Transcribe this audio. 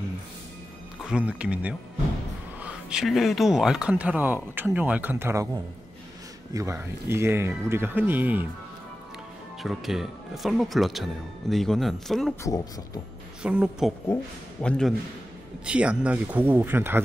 그런 느낌인데요. 실내에도 알칸타라, 천정 알칸타라고. 이거 봐요. 이게 우리가 흔히 저렇게 썬루프를 넣잖아요. 근데 이거는 썬루프가 없어. 또 썬루프 없고 완전 티 안 나게 고급 옵션 다.